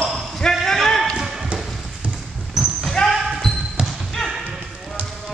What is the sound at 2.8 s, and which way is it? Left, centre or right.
Basketball bounce, centre.